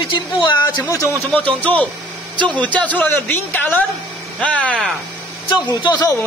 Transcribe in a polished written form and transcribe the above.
进步啊，全部种什么种族？政府叫出来的领导人啊，政府做错我们。